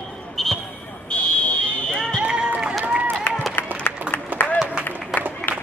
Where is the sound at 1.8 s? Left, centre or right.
Centre.